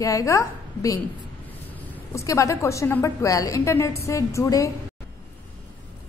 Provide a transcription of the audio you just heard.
क्या आएगा? बिंग। उसके बाद है question number 12, internet से जुड़े।